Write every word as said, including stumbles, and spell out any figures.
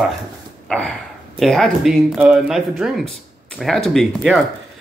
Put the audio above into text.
It had to be uh, Knife of Dreams. It had to be, yeah.